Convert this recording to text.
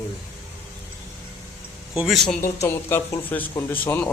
খুবই সুন্দর, চমৎকার, full fresh condition.